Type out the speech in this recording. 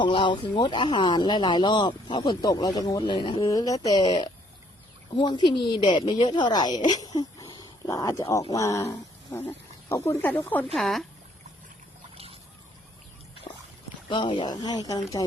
ของเราคืองดอาหารหลายๆรอบ ถ้าฝนตกเราจะงดเลยนะ หรือแล้วแต่ ห่วงที่มีแดดไม่เยอะเท่าไหร่ เราอาจจะออกมา ขอบคุณค่ะทุกคนค่ะ ก็อยากให้กำลังใจ